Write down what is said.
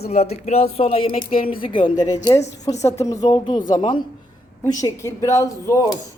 Hazırladık. Biraz sonra yemeklerimizi göndereceğiz. Fırsatımız olduğu zaman bu şekil biraz zor.